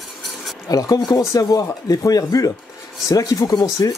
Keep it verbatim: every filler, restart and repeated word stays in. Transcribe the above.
Alors quand vous commencez à voir les premières bulles, c'est là qu'il faut commencer.